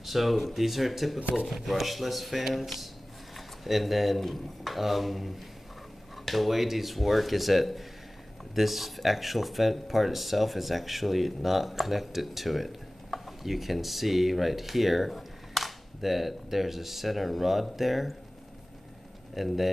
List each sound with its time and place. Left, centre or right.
0.0 s speech: centre
19.3 s speech: centre